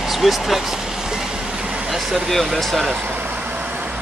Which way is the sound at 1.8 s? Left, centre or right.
Centre.